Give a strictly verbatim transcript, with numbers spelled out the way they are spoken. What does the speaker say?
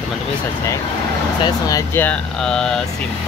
Teman-teman bisa cek. Saya sengaja uh, simpan.